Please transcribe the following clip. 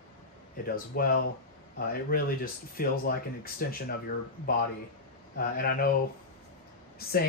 It does well. It really just feels like an extension of your body. And I know saying